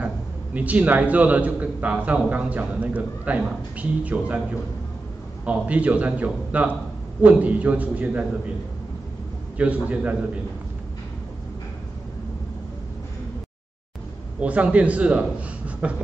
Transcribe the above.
你进来之后呢，就打上我刚刚讲的那个代码 P939，哦，P939，那问题就会出现在这边，就会出现在这边。我上电视了。